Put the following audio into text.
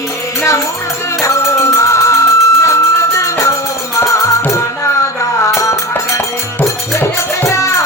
నమ్ముతు నౌమా నమ్ముతు నౌమా నాగాభరణి జయ జయ.